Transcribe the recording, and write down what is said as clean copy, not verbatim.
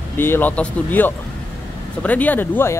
Di Loto Studio. Sebenarnya dia ada dua ya.